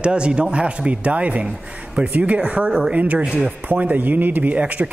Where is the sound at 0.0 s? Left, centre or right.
Right.